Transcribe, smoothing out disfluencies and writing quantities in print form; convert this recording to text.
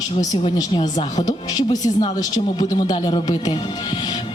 Нашого сьогоднішнього заходу, щоб усі знали, що ми будемо далі робити.